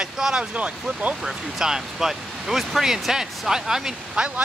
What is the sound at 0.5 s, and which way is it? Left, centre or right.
Speech, right.